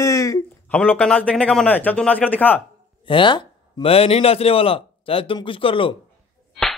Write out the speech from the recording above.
हम लोग का नाच देखने का मन है, चल तू नाच कर दिखा। हैं? मैं नहीं नाचने वाला, चाहे तुम कुछ कर लो।